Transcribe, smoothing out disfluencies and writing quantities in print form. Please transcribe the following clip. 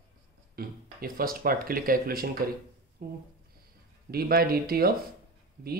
ये first part के लिए कैलकुलेशन करी, d by dt of B।